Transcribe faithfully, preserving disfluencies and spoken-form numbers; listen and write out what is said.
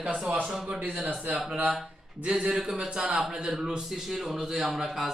কাছে অসংখ্য ডিজাইন আছে, আপনারা যে যেরকমের চান আপনাদের রুচিশীল অনুযায়ী আমরা কাজ।